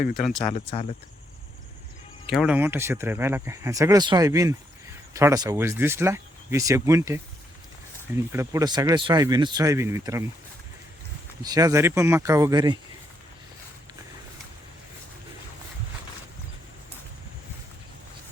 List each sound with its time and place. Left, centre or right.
0.1 s speech: centre
0.4 s speech: centre
2.2 s speech: centre
11.4 s speech: centre